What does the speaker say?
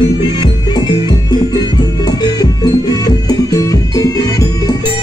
(no speech)